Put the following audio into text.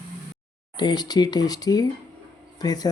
Tasty tasty.